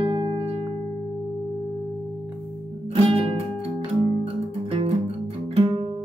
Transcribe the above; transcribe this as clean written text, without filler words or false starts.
(no speech)